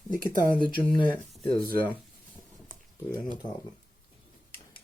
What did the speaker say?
İki tane de cümle yazacağım. Buraya not aldım.